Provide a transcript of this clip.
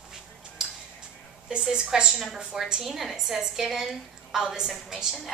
This is question number 14, and it says, given all this information,